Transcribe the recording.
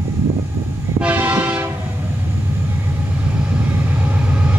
(no speech)